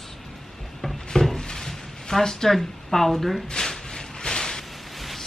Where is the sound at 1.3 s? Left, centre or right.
Left.